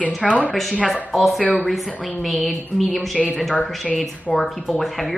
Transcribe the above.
Skin tone, but she has also recently made medium shades and darker shades for people with heavier